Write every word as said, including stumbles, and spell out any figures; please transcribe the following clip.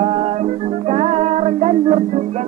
Car l'amour.